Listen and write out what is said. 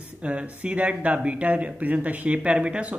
see that the beta represents the shape parameter. So